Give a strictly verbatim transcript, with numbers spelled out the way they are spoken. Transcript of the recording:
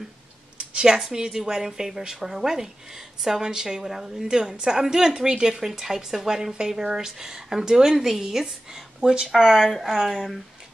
She asked me to do wedding favors for her wedding. So I want to show you what I've been doing. So I'm doing three different types of wedding favors. I'm doing these, which are um,